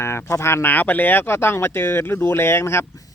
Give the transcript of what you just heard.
พอผ่านหนาวไปแล้วก็ต้องมาเจอฤดูแล้งนะครับ